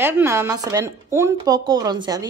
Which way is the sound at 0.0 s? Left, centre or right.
Centre.